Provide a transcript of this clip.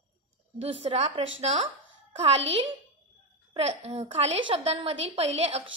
दुसरा प्रश्न, खालील शब्दांमधील पहिले अक्षर.